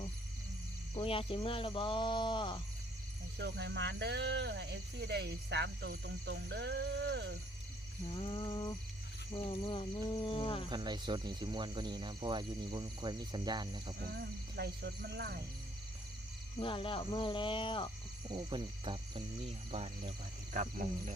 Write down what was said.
ปู่ย่าสิเมื่อแล้วบ่ ให้โชคให้หมานเด้อให้ FC ได้สามตัวตรงๆเด้อ เอาเมื่อเมื่อเมื่อ คันไลฟ์สดนี่สิม่วนกว่านี้นะ เพราะว่าอยู่นี่บ่ค่อยมีสัญญาณนะครับผม ไลฟ์สดมันหลาย เมื่อแล้วเมื่อแล้ว โอ้เพิ่นกลับเพิ่นมีบ้านแล้วบัดนี้กลับหม่องแล้ว